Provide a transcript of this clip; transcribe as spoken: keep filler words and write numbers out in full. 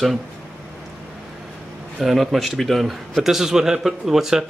So uh, not much to be done. But this is what happened. What's happened.